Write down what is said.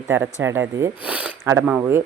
அரைச்ச அடை அது அடமாவு.